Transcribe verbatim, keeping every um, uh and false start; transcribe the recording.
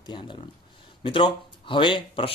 આંદોલન. મિત્રો, હવે પ્રશ્ન.